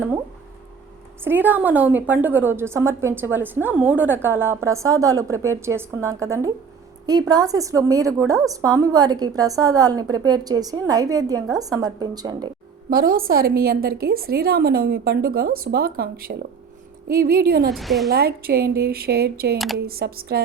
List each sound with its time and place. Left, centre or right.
1.2 s a woman's voice: centre
12.9 s a woman's voice: right
17.7 s a woman's voice: centre
18.1 s a woman's voice: right
19.5 s a woman's voice: centre
19.8 s a woman's voice: right